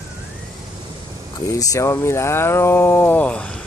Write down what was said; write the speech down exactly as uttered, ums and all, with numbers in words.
Qui siamo a Milano.